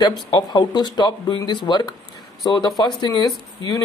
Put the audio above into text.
Steps of how to stop doing this work. So the first thing is you